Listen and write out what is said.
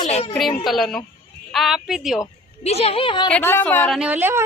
Cream કલરનું આ આપી દ્યો. બીજા હે હારા. કેટલામાં? 1200 વાળા ને લેવા.